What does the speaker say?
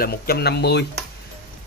Là 150.